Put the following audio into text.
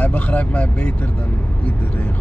Hij begrijpt mij beter dan iedereen.